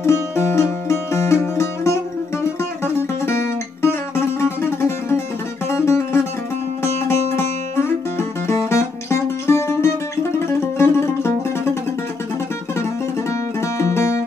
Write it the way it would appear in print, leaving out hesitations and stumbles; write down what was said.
(no speech)